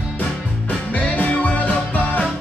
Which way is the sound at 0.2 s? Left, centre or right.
Left.